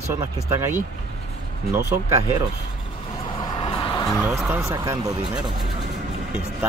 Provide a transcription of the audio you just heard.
Personas que están ahí no son cajeros, no están sacando dinero, están.